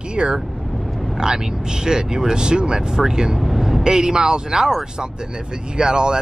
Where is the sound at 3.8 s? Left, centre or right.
Right.